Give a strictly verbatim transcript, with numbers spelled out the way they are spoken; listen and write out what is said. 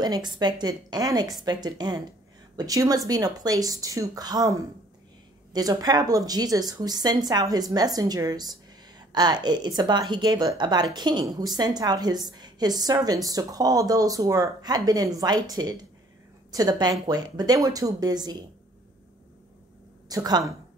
An expected and expected end. But you must be in a place to come. There's a parable of Jesus who sends out his messengers. Uh, it's about, he gave a, about a king who sent out his, his servants to call those who were had been invited to the banquet, but they were too busy to come.